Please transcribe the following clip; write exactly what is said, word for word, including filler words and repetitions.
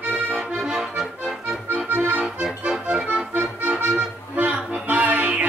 María.